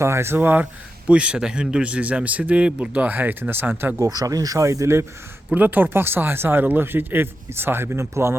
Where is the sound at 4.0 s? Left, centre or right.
Right.